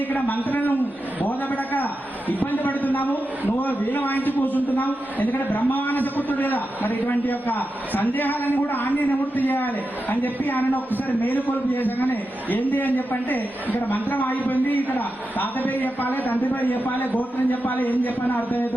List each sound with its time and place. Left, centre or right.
0.4 s a man's voice: left